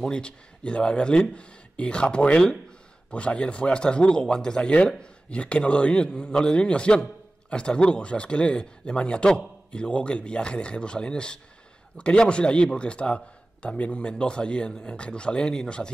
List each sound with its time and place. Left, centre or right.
0.0 s a man's voice: centre